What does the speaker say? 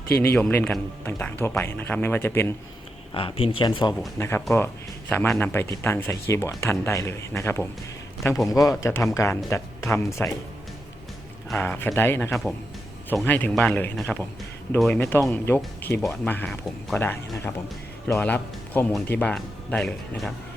ที่นิยมเล่นกันต่างๆ ทั่วไปนะครับ ไม่ว่าจะเป็น พิณแคนซอโหวดนะครับ ก็สามารถนำไปติดตั้งใส่คีย์บอร์ดท่านได้เลยนะครับผมทั้งผมก็จะทำการจัดทำใส่ แฟลชไดรฟ์นะครับผมส่งให้ถึงบ้านเลยนะครับผมโดยไม่ต้องยกคีย์บอร์ดมาหาผมก็ได้นะครับผมรอรับข้อมูลที่บ้านได้เลยนะครับ